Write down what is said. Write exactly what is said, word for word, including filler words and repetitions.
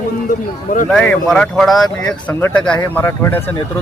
नाही, मराठवाडा, मी एक संघटक आहे, मराठवाड्याचं नेतृत्व.